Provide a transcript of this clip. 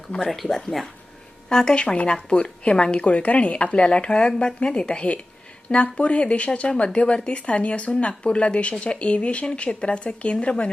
मराठी बातम्या. आकाशवाणी नागपूर. हेमांगी कुलकर्णी आपल्याला ठळक बातम्या देत आहे. नागपूर हे देशाच्या मध्यवर्ती स्थानी असून नागपूरला देशाच्या एव्हिएशन क्षेत्राचं केंद्र.